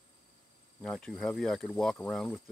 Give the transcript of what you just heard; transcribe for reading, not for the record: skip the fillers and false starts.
Not too heavy. I could walk around with